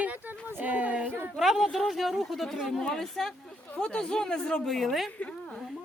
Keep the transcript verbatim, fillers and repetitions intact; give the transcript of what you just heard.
Е, Правила дорожнього руху дотримувалися, фотозони зробили.